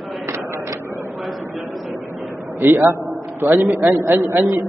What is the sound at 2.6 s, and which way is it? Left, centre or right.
A man's voice, right.